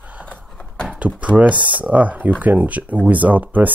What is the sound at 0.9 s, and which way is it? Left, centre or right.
Speech, right.